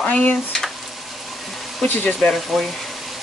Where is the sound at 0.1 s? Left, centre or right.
Left.